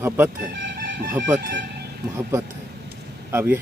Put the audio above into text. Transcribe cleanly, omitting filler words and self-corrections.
मोहब्बत है, मोहब्बत है, मोहब्बत है। अब यही।